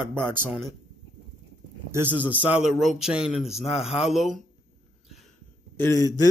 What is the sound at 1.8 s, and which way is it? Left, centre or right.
Speech, centre.